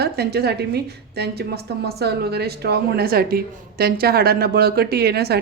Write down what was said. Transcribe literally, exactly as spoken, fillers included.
त्यांच्यासाठी मी त्यांचे मस्त मसल वगैरे स्ट्रॉंग होण्यासाठी, त्यांच्या हाडांना बळकटी येण्यासाठी.